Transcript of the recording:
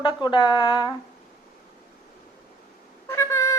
കുട.